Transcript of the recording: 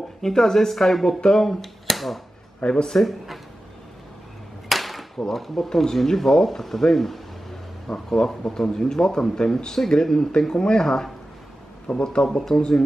Então às vezes cai o botão, ó, aí você coloca o botãozinho de volta, tá vendo? Ó, coloca o botãozinho de volta, não tem muito segredo, não tem como errar. Pra botar o botãozinho.